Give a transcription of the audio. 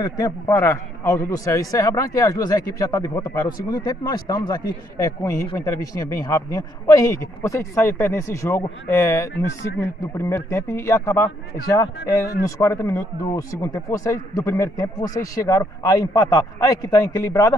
Tempo para Alto do Céu e Serra Branca, e as duas equipes já estão de volta para o segundo tempo. Nós estamos aqui com o Henrique, uma entrevistinha bem rapidinha. Ô Henrique, vocês saíram perdendo esse jogo nos 5 minutos do primeiro tempo e acabar já nos 40 minutos do segundo tempo, do primeiro tempo, vocês chegaram a empatar. A equipe está equilibrada.